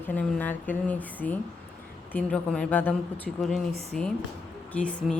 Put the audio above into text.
এখানে আমি নারকেল নিচ্ছি, 3 রকমের বাদাম কুচি করে নিচ্ছি, কিশমিশ।